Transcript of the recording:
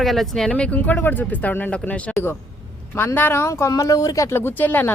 కూరగాయలు వచ్చినాయని మీకు ఇంకోటి కూడా చూపిస్తా ఉండండి ఒక నిమిషం. ఇదిగో మందారం కొమ్మలు ఊరికి అట్లా గుచ్చెళ్ళాను.